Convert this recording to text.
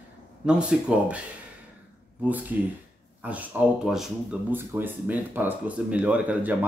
Não se cobre. Busque autoajuda, busque conhecimento para que você melhore cada dia mais.